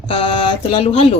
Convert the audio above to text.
terlalu halus.